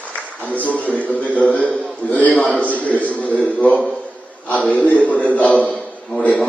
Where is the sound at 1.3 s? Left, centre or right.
Left.